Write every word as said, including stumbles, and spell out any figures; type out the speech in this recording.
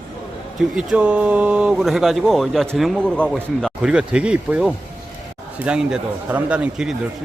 지금 이쪽으로 해가지고 이제 저녁 먹으러 가고 있습니다. 거리가 되게 이뻐요. 시장인데도 사람 다니는 길이 넓습니다.